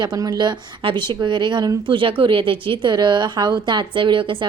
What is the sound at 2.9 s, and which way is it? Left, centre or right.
Speech, right.